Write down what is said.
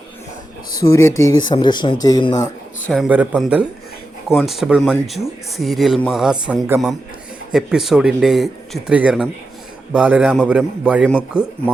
സൂര്യ TV സംപ്രേഷണം ചെയ്യുന്ന സ്വയംവരപ്പന്തൽ constable Manju serial മഹാസംഗമം എപ്പിസോഡിന്റെ ചിത്രീകരണം ബാലരാമപുരം വഴിമുക്ക്.